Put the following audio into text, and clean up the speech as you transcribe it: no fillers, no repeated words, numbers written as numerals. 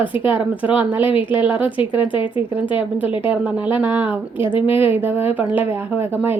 பசிக்க ஆரம்பிச்சிடும். அதனால வீட்டில் எல்லோரும் சீக்கிரம் செய் சீக்கிரம் செய் அப்படின்னு சொல்லிகிட்டே இருந்தனால நான் எதுவுமே இதாகவே பண்ணல. வேக வேகமாக.